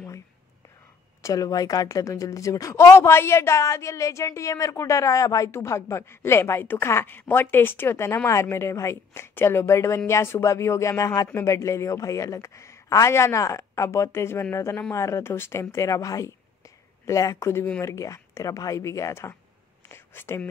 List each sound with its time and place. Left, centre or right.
1.2 s speech: left
5.5 s a woman's voice: left
15.7 s speech: left
19.9 s whispering: left